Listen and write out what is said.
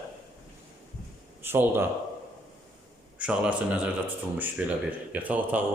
Solda uşaqlar üçün nəzərdə tutulmuş belə bir yataq otağı.